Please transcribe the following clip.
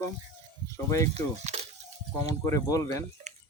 সবাই একটু কমেন্ট করে বলবেন।